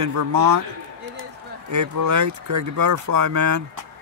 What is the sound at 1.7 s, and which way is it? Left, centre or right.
Speech, right.